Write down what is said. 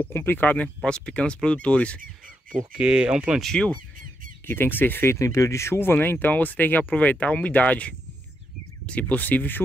Complicado, né, para os pequenos produtores, porque é um plantio que tem que ser feito em período de chuva, né? Então você tem que aproveitar a umidade, se possível.